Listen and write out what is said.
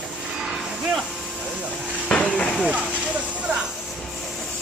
没了。哎呀，